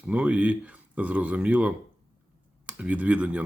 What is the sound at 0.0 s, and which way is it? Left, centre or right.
Speech, right.